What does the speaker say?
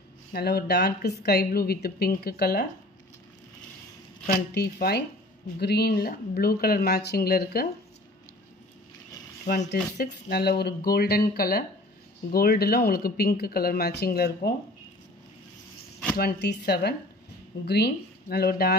நல்ல ஒரு dark sky blue with pink colour. 25 க்ரீனில் ப்ளூ கலர் மேட்சிங்கில் இருக்குது. 26 நல்ல ஒரு கோல்டன் கலர், கோல்டில் உங்களுக்கு பிங்க் கலர் மேட்சிங்கில் இருக்கும். 27 க்ரீன், நல்ல ஒரு டார்க்.